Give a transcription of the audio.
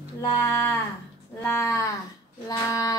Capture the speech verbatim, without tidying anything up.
ลา ลา ลา